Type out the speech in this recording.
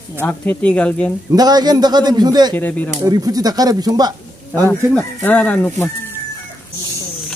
Akpete galgen. Indakaigen, indakade bisongde. Kere birang. Refugee dakare bisongba. Ra. Ang chengna. Ra, ra, nokma.